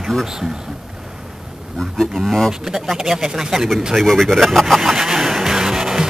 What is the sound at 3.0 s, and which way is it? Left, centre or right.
Speech, centre.